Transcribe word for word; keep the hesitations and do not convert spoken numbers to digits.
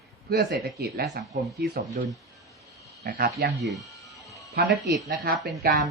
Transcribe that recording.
เพื่อเศรษฐกิจและสังคมที่สมดุล นะครับยั่งยืน พันธกิจนะครับเป็นการ